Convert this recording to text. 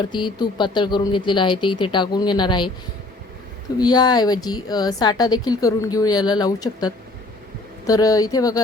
वरती तूप पातळ करून घेतलेलं आहे, ते इथे टाकून घेणार आहे. तुम्ही याऐवजी साठा देखील करून घेऊन याला लावू शकतात. तर इथे बघा.